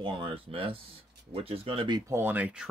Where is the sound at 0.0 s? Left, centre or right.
Right.